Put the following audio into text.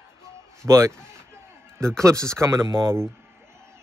But the eclipse is coming tomorrow.